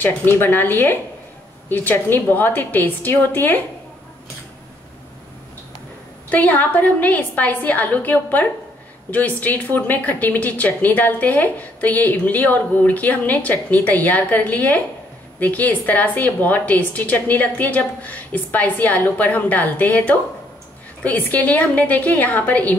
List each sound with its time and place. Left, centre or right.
0.0 s a woman's voice: left
6.3 s a woman's voice: left